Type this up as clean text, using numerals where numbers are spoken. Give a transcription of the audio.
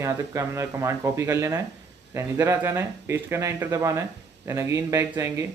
यहाँ तक हमने कमांड कॉपी कर लेना है, then इधर आ जाना है, पेस्ट करना है, एंटर दबाना है, then again back जाएंगे।